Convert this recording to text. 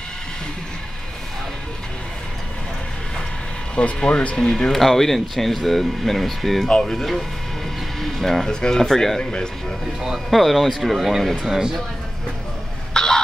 Close quarters, can you do it? Oh, we didn't change the minimum speed. Oh, we didn't? No. I forgot. Thing, basically. Well, it only screwed up one of the times.